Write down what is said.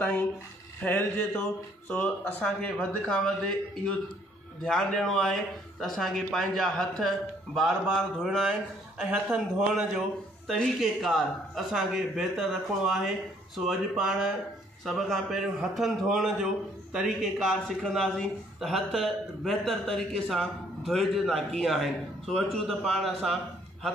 تائين ڦهلجي ٿو. سو اسان کي وڌ کان وڌ اهو ڌيان ڏيڻو آهي ته اسان کي پنهنجا هٿ بار بار ڌوئڻا آهن ۽ هٿن ڌوئڻ جو طريقي ڪار اسان کي بهتر رکڻو آهي. سو اڄ پاڻ سڀ کان پهريون هٿن ڌوئڻ جو طريقي ڪار سکنداسين ته هٿ بهتر طريقي سان ڌوئجندا ڪيئن آهن. سو اچون ته پاڻ اسان.